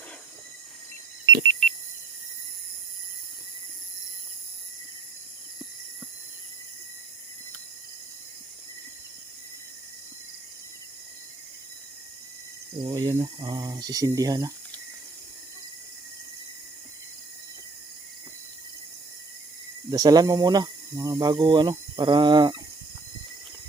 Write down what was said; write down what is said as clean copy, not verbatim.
So ayan na, sisindihan na. Dasalan mo muna mga bago ano, para.